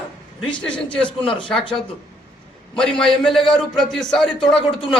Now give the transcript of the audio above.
Registration చేసుకున్నారు సాక్షాత్తు. మరి మా ఎమ్మెల్యే గారు ప్రతిసారి తొడగొడుతున్నారు.